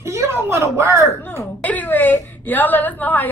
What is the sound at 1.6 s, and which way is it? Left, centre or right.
A woman's voice, left.